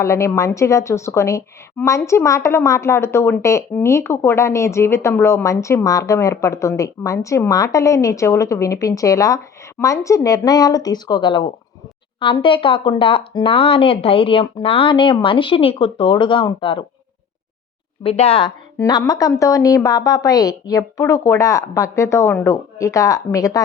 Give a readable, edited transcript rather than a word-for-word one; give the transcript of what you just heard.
వాళ్ళని మంచిగా చూసుకొని మంచి మాటలు మాట్లాడుతూ ఉంటే నీకు కూడా నీ జీవితంలో మంచి మార్గం ఏర్పడుతుంది. మంచి మాటలే నీ చెవులకు వినిపించేలా మంచి నిర్ణయాలు తీసుకోగలవు. అంతేకాకుండా నా అనే ధైర్యం, నా అనే మనిషి నీకు తోడుగా ఉంటారు. బిడ్డ, నమ్మకంతో నీ బాబాపై ఎప్పుడు కూడా భక్తితో ఉండు. ఇక మిగతా.